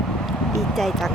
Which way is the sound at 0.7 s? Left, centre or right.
Centre.